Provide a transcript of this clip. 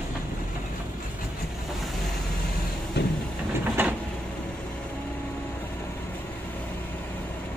(no speech)